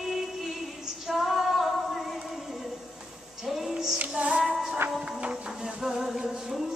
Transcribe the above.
Mickey's chocolate tastes like chocolate never.